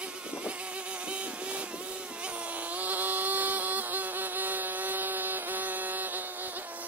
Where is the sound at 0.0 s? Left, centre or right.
Right.